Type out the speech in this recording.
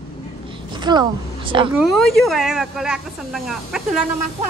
Iki lho. Guyu ae bakul aku seneng kok. Kowe dolan omahku.